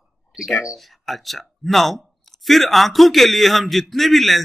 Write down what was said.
ठीक है। अच्छा, नाउ फिर आंखों के लिए हम जितने भी लेंस